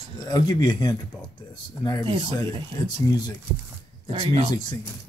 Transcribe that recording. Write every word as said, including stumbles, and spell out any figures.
I'll give you a hint about this, and I already said it. It's music. It's music theme.